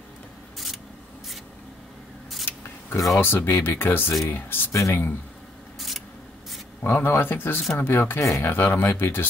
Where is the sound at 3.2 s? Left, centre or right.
Left.